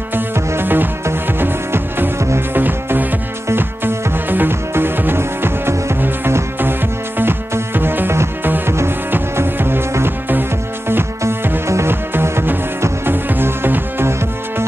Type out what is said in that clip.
(no speech)